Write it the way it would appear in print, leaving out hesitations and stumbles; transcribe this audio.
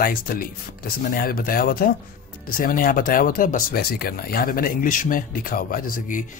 Slice the leaf, जैसे मैंने यहाँ पे बताया हुआ था, बस वैसे ही करना। यहाँ पे मैंने इंग्लिश में लिखा हुआ है, जैसे कि।